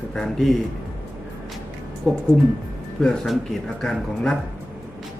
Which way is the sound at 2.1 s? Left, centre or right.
Centre.